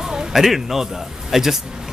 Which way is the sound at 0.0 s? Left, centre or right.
Centre.